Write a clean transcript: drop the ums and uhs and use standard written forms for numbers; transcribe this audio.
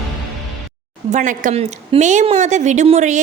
வணக்கம். மே மாத விடுமுறையை.